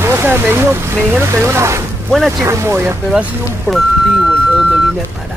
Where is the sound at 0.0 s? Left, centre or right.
Right.